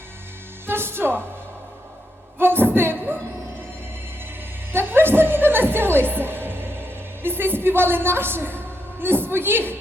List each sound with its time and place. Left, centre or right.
0.7 s speech: right
2.4 s a sound: right
4.7 s music: right
7.2 s a woman's voice: right